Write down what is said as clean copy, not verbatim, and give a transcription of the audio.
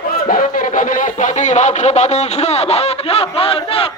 ভারতের communist party মার্ক্সবাদী জিন্দাবাদ।